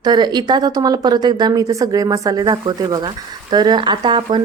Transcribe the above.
तर इथं आता तुम्हाला परत एकदा मी इथे सगळे मसाले दाखवते बघा. तर आता आपण